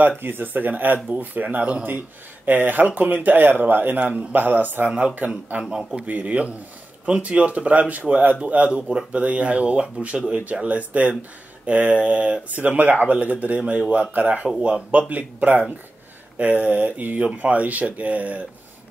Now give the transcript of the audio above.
Kiisa isagana aad buu u fiicnaa runtii. Hal comment ayaan rabaa inaan bahdaasaan halkan aan ku biiriyo. Runtii horta barnaamijka waa aad u qurux badan yahay, waa wax bulshadu ay jeclaysteen. Sida magacaba laga dareemayo, waa Qaraaxo, waa public prank iyo muxuu aha isheeg.